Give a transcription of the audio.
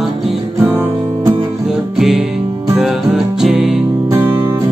Minor ke G ke C.